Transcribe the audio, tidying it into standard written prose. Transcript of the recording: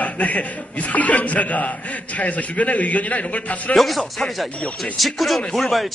네, 미성년자가 차에서 주변의 의견이나 이런 걸 다 수렴. 여기서 사회자 이혁재 짓궂은 돌발.